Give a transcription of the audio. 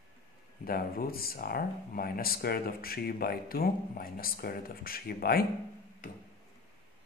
The roots are minus square root of 3 by 2 minus square root of 3 by 2.